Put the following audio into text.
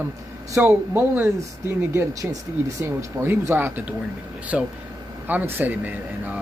So Mullins didn't even get a chance to eat a sandwich, bro. He was out the door immediately. So I'm excited, man. And